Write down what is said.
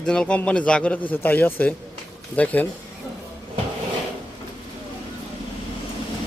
Original company যা করে দিছে তাই আছে, দেখেন।